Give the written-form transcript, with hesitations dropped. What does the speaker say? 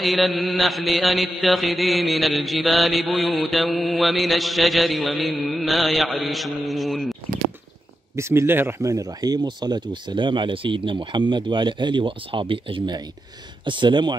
إلى النحل أن اتخذي من الجبال بيوتا ومن الشجر ومما يعرشون. بسم الله الرحمن الرحيم، والصلاة والسلام على سيدنا محمد وعلى آله وأصحابه أجمعين. السلام.